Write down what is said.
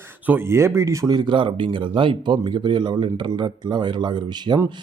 So APD சொல்லியிருக்கிறார் அப்படிங்கிறது தான் இப்போ மிகப்பெரிய லெவலில் இன்டர்நெட்டில் வைரல் ஆகிற விஷயம்.